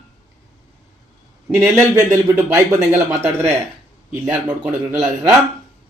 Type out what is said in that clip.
ನೀನು LLB ಅಂತ ಹೇಳ್ಬಿಟ್ಟು ಬೈಕ್ ಬಂದಂಗೆಲ್ಲ ಮಾತಾಡಿದ್ರೆ ಇಲ್ಲಿ ಯಾರು ನೋಡ್ಕೊಂಡಿರಲ್ಲ ರಾಮ್.